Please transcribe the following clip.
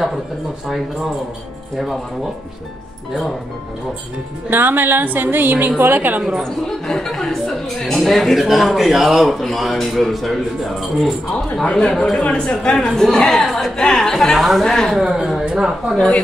அப்புறம் திரும்ப சாயந்தரம் தேவா வரவோம். தேவா வரமாட்டானோ? நாம எல்லாரும் சேர்ந்து ஈவினிங் போல கிளம்புறோம். இந்த டைமுக்கு யாராவது ஒருத்தர், நான் எங்களோட சைடுலேருந்து யாராவது. நானே, ஏன்னா அப்பா.